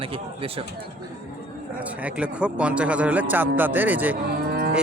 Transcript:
নাকি 150? আচ্ছা, 1,50,000 হলে চার দাঁতের এই যে।